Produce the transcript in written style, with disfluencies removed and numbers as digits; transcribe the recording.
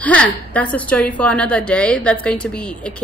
That's a story for another day. That's going to be a